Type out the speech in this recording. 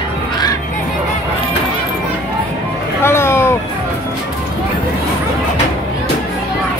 Hello.